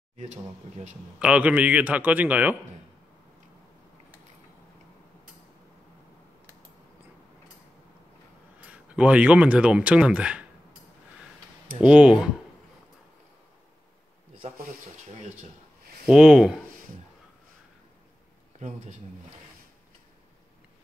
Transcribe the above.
위에 전원 끄기 하시면 돼요. 아, 그러면 이게 다 꺼진가요? 네. 와, 이것만 돼도 엄청난데. 네. 오. 이제 싹 꺼졌죠. 조용해졌죠. 오. 네. 그러면 되시는 거예요.